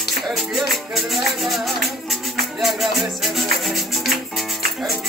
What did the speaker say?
El bien que le haga, le agradeceré. El